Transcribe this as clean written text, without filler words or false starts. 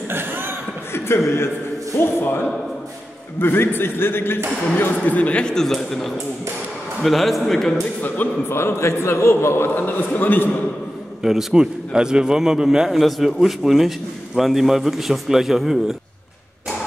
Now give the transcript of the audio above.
Wenn wir jetzt hochfahren, bewegt sich lediglich die von mir aus gesehen rechte Seite nach oben. Will heißen, wir können links nach unten fahren und rechts nach oben, aber was anderes kann man nicht machen. Ja, das ist gut. Also wir wollen mal bemerken, dass wir ursprünglich waren die mal wirklich auf gleicher Höhe.